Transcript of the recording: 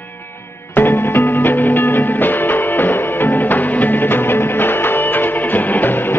(no speech)